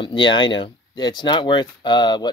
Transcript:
Yeah, I know. It's not worth, what,